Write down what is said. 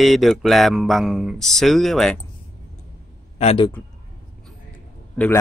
Được làm bằng sứ các bạn. Được.